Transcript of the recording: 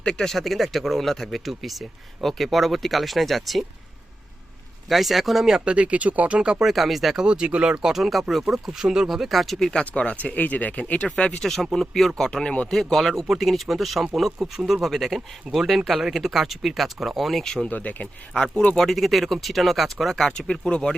প্রত্যেকটার সাথে কিন্তু একটা করে ওড়না থাকবে 2 পিসে। ওকে, পরবর্তী কালেকশনে যাচ্ছি। গাইস, এখন আমি আপনাদের কিছু কটন কাপড়ের কামিজ দেখাবো, যেগুলোর কটন কাপড়ের উপর খুব সুন্দরভাবে কারচুপির কাজ করা আছে। এই যে দেখেন, এটার ফ্যাব্রিক্সটা সম্পূর্ণ পিওর কটনের মধ্যে, গলার উপর থেকে নিচ পর্যন্ত সম্পূর্ণ খুব সুন্দরভাবে দেখেন গোল্ডেন কালারে কিন্তু কারচুপির কাজ করা, অনেক সুন্দর দেখেন। আর পুরো বডিতে কিন্তু এরকম ছিটানো কাজ করা কারচুপির পুরো বডি।